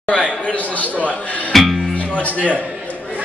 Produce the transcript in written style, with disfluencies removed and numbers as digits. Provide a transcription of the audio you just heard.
All right, where does this start? Starts there.